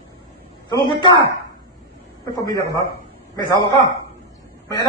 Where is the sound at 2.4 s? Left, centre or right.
Centre.